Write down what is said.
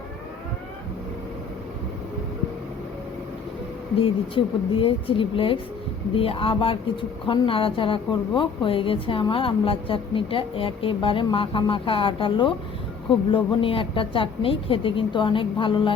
দিয়ে দিচ্ছি উপর দিয়ে চিলি ফ্লেক্স। দিয়ে আবার কিছুক্ষণ নাড়াচাড়া করব। হয়ে গেছে আমার আমলার চাটনিটা, একেবারে মাখা মাখা আটালো, খুব লোভনীয় একটা চাটনি, খেতে কিন্তু অনেক ভালো লাগে।